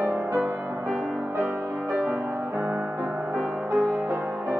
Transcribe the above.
(no speech)